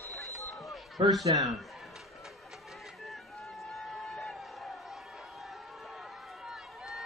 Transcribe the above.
First down.